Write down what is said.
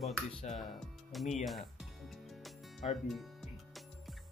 About this Mamiya RB.